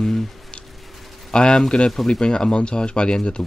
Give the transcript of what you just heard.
I am going to probably bring out a montage by the end of the